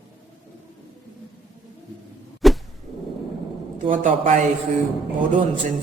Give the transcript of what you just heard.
ตัวต่อไปคือ Module.